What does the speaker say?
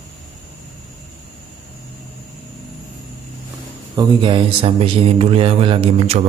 Oke guys, sampai sini dulu ya, gue lagi mencoba.